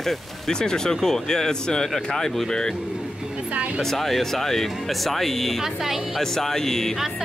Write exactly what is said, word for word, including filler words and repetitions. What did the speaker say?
These things are so cool. Yeah, it's uh, açaí blueberry. açaí. açaí, açaí. açaí. açaí. açaí.